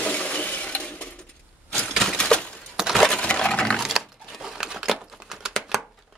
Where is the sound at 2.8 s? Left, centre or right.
Centre.